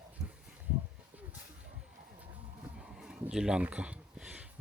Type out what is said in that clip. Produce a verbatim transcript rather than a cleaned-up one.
Ділянка.